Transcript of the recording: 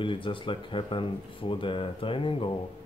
Will it just like happen through the training or?